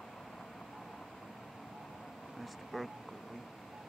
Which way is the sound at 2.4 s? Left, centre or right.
Centre.